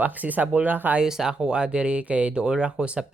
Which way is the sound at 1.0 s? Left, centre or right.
Centre.